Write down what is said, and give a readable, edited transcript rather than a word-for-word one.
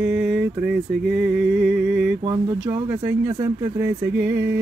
Trezeguet, quando gioca segna sempre Trezeguet.